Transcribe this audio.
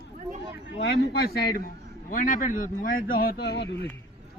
તો એ મૂકો સાઈડમાં, મોય ના પેટ મોય જ હો તો વધુ નથી.